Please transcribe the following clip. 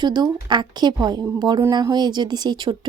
শুধু আক্ষেপ হয় বড় না হয়ে যদি সেই ছোট্ট।